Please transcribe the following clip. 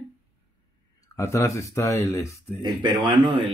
Atrás está el El peruano, el.